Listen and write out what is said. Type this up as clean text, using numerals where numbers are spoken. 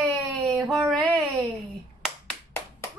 Hooray!